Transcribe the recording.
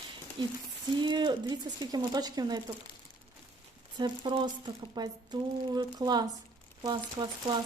І ці, дивіться, скільки моточків ниток. Це просто капець. Дуже клас. Клас, клас, клас.